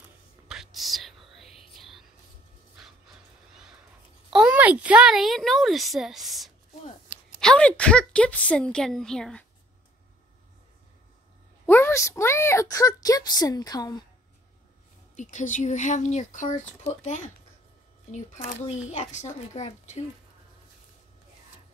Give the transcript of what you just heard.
Oh my god, I didn't notice this. What? How did Kirk Gibson get in here? When did a Kirk Gibson come? Because you're having your cards put back. And you probably accidentally grabbed two.